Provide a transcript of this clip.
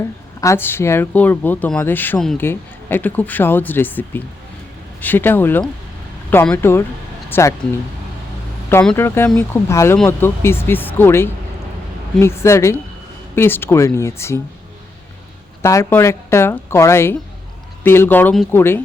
আজ শেয়ার করব তোমাদের সঙ্গে একটা খুব সহজ রেসিপি, সেটা হলো টমেটোর চাটনি। টমেটোকে আমি খুব ভালো মতো পিস পিস করে মিক্সারে পেস্ট করে নিয়েছি। তারপর একটা কড়াইয়ে তেল গরম করে।